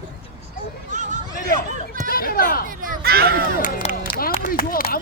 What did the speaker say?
때려! 때려라! 마무리 좋아.